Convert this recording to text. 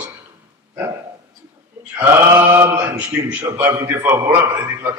شحال واحد مسكين مشى ب avis défavorable هذيك.